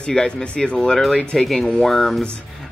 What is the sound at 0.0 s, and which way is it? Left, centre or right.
Speech, centre.